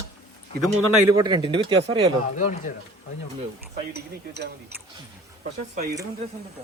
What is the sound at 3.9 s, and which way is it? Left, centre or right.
Speech, right.